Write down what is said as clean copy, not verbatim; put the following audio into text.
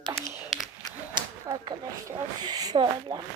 Arkadaşlar, şöyle.